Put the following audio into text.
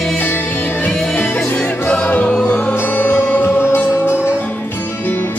Begin to blow.